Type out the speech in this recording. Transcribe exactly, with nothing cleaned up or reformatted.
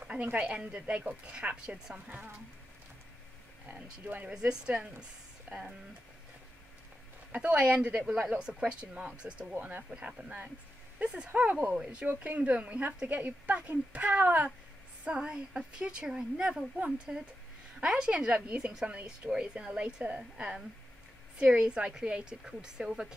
I think I ended, they got captured somehow, and she joined a resistance. Um, I thought I ended it with like lots of question marks as to what on earth would happen next. This is horrible! It's your kingdom. We have to get you back in power! Sigh, a future I never wanted. I actually ended up using some of these stories in a later um, series I created called Silver